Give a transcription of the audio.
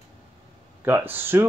Got Sue